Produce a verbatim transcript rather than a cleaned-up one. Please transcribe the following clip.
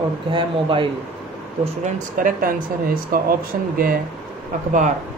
और घ मोबाइल। तो students correct answer है इसका ऑप्शन ग अखबार।